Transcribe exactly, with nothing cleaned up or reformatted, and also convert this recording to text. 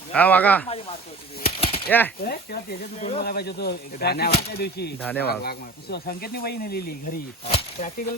हा वाघा या. त्या दिवशी धाने वाघ. संकेतनी वही नेलेली घरी प्रॅक्टिकल.